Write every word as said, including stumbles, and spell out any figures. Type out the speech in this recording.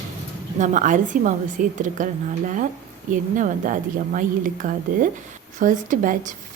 நம்ம அரிசி மாவு சேர்த்துருக்கறனால எண்ணெய் வந்து அதிகமாக இழுக்காது. First batch.